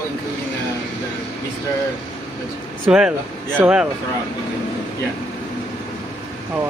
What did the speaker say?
Including the Mr. Suhail. Yeah, Sohail. Farah, okay. Yeah. Oh.